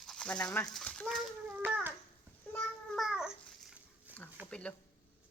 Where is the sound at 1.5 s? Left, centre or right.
Right.